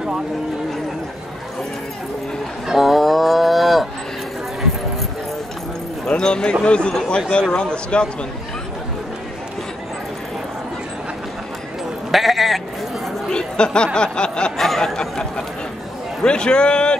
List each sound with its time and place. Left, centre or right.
2.7 s cattle: centre
6.0 s speech: centre
12.1 s sheep: centre
13.3 s a sound: centre
13.9 s speech: centre
14.6 s a sound: centre
16.2 s speech: centre